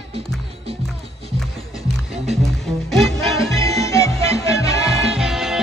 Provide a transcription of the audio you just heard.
Una linda.